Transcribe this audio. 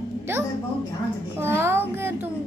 तो बहुत ध्यान से देख रहा है। हो गया तुम।